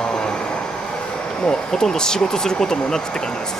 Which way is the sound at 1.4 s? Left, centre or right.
Centre.